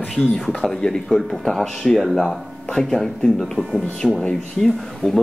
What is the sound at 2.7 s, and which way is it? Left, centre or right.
Speech, centre.